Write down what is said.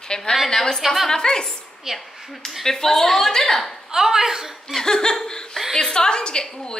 Came home and now we're stuffing our face. Yeah. Before dinner. Oh my god. It's starting to get, ooh,